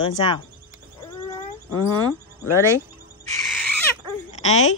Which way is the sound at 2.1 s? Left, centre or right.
Centre.